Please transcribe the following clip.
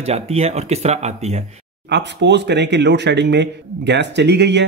जाती है और किस तरह आती है। आप सपोज करें कि लोड शेडिंग में गैस चली गई है।